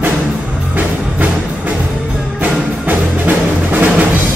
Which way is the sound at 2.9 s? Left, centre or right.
Right.